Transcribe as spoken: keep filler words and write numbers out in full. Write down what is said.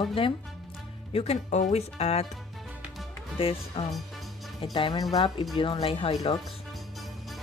Of them. You can always add this um, a diamond wrap if you don't like how it looks.